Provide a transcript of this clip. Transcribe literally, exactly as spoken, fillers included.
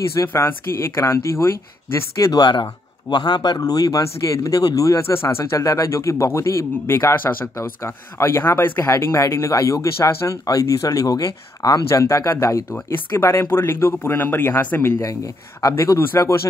ईस्वी में फ्रांस की एक क्रांति हुई जिसके द्वारा वहाँ पर लुई वंश के, देखो लुई वंश का शासन चलता था जो कि बहुत ही बेकार शासक था उसका। और यहाँ पर इसके हेडिंग में हेडिंग लिखो अयोग्य शासन और दूसरा लिखोगे आम जनता का दायित्व। इसके बारे में पूरा लिख दोगे, पूरे नंबर यहाँ से मिल जाएंगे। अब देखो दूसरा क्वेश्चन।